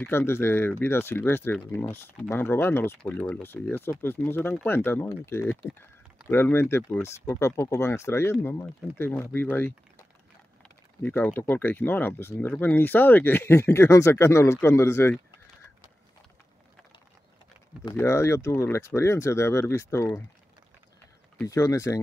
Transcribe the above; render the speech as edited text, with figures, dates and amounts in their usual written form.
Traficantes de vida silvestre nos van robando los polluelos y eso pues no se dan cuenta, ¿no? Que realmente pues poco a poco van extrayendo, ¿no? Hay gente más viva ahí y que Autocolca ignora, pues de repente ni sabe que van sacando los cóndores ahí. Entonces ya yo tuve la experiencia de haber visto pichones en